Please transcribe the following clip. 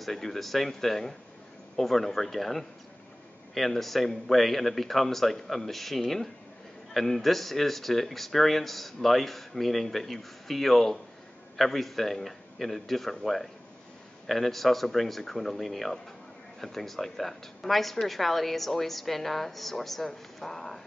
They do the same thing over and over again in the same way, and it becomes like a machine. And this is to experience life, meaning that you feel everything in a different way. And it also brings the Kundalini up and things like that. My spirituality has always been a source of